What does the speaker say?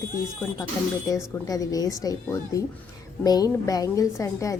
తీసుకొని పక్కన పెట్టేసుకుంటే అది వేస్ట్ అయిపోద్ది. మెయిన్ బ్యాంగిల్స్ అంటే.